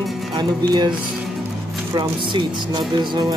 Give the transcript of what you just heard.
Anubias from seeds. Now this is how